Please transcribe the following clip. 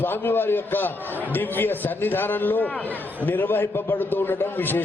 స్వామివారి యొక్క దివ్య సన్నిధానంలో నిర్వహింపబడుతూ ఉండటం విశేషం.